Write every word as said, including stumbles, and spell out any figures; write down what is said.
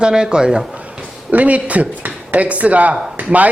찾아낼 거예요. Limit x가.